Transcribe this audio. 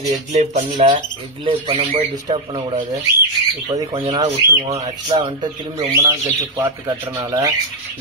இது எக்லே பண்ணல. எக்லே பண்ணும்போது டிஸ்டர்ப் பண்ணக்கூடாது. இப்போதைக்கு கொஞ்ச நாள் விட்டுருவோம். ஆக்சுவலாக வந்துட்டு திரும்பி ரொம்ப நாள் கழிச்சு பார்த்து கட்டுறனால.